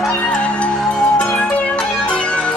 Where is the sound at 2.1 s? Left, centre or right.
Left.